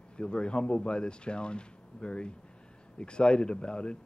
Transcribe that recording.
I feel very humbled by this challenge, very excited about it.